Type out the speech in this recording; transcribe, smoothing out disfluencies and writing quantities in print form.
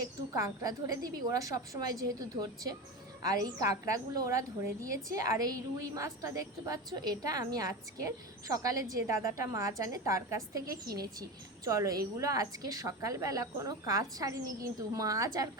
একটু কাঁকড়া ধরে দিবি, ওরা সবসময় যেহেতু ধরছে। আর এই কাঁকড়াগুলো ওরা ধরে দিয়েছে। আর এই রুই মাছটা দেখতে পাচ্ছ, এটা আমি আজকের সকালে যে দাদাটা মাছ আনে তার কাছ থেকে কিনেছি। চলো, এগুলো আজকে সকালবেলা কোনো কাজ সারিনি, কিন্তু মাছ আর।